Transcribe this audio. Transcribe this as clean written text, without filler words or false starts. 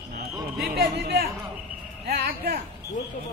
ದೀಪೆ ದೀಪೆ ಏ ಅಕ್ಕ.